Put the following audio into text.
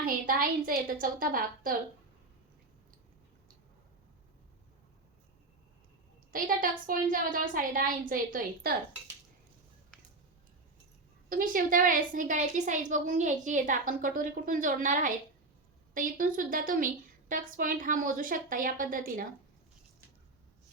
आहे 10 इंच येतं चौथा भाग. तर इथं टक्स पॉईंट जवळजवळ 10.5 इंच येतोय. तर तुम्ही शिवत्या वेळेस ही गळ्याची साईज बघून घ्यायची आहे. तर आपण कटोरी कुठून जोडणार आहेत, तर इथून सुद्धा तुम्ही टक्स पॉईंट हा मोजू शकता या पद्धतीनं.